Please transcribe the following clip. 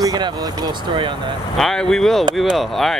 We can have a little story on that. All right, we will. All right.